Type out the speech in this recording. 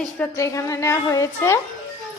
জিনিসপত্র এখানে নেওয়া হয়েছে।